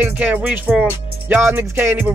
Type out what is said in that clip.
Nigga can't reach for him. Y'all niggas can't even.